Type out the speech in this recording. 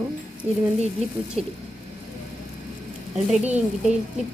இது வந்து இட்லி பூச்செடி. ஆல்ரெடி என்கிட்ட இட்லி.